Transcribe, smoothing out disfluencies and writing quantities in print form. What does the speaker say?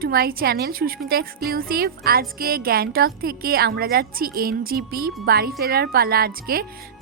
To my channel Susmita exclusive. আজকে গ্যাংটক থেকে আমরা যাচ্ছি এনজিপি, বাড়ি ফেরার পালা আজকে।